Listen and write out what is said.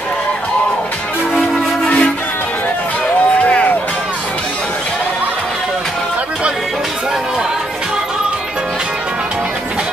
Everybody, please hang on.